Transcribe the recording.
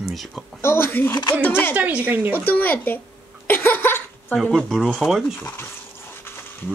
短っ。お、音もやって。短いんだよ。音もやって。いや、これブルーハワイでしょ。